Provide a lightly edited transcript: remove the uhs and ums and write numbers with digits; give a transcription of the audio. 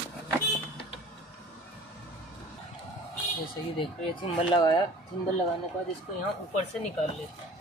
जैसे कि देख रहे हैं थिम्बल लगाया, थिम्बल लगाने के बाद इसको यहाँ ऊपर से निकाल लेते हैं।